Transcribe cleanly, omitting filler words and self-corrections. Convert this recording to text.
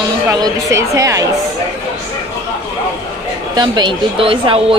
No valor de R$ 6. Também do 2 ao